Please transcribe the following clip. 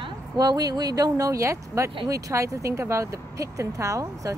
Well, we don't know yet, but we try to think about the Picton Tower. So.